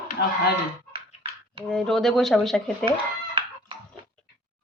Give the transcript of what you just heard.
রোদে বসে বসে খেতে।